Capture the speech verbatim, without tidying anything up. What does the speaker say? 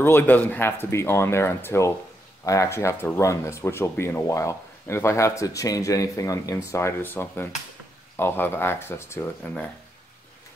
It really doesn't have to be on there until I actually have to run this, which will be in a while. And if I have to change anything on the inside or something, I'll have access to it in there.